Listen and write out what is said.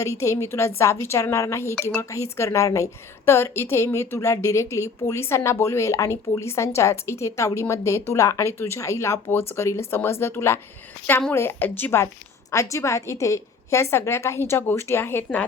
इथे मी तुला जाब विचारणार नाही किंवा काहीच करणार नाही. तर इथे मी तुला डिरेक्टली पोलिसांना बोलवेल आणि पोलिसांच्याच इथे तावडीमध्ये तुला आणि तुझ्या आईला पोच करील, समजलं तुला? त्यामुळे अजिबात अजिबात इथे ह्या सगळ्या काही ज्या गोष्टी आहेत ना.